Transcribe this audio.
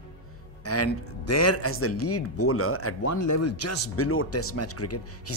And there as the lead bowler at one level just below Test match cricket, he's